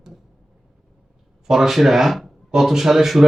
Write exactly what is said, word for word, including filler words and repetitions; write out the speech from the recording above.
ফরাসিরা কত সালে সুরাট?